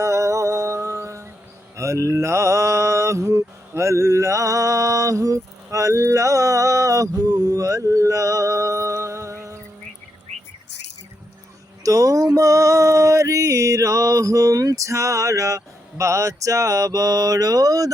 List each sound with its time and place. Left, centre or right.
0.0 s music: right
1.7 s mantra: right
11.8 s mantra: right